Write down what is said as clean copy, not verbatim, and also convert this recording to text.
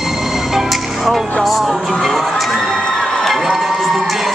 Oh God. Soulja Boy, I tell you. Boy, I got this new dance.